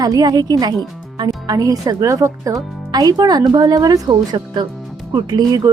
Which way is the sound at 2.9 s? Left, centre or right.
Right.